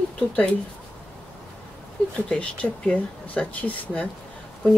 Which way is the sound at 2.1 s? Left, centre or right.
Centre.